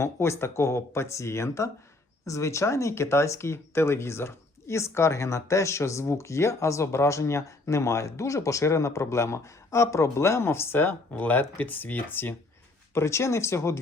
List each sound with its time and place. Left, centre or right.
0.0 s speech: left
11.2 s speech: left
12.9 s speech: left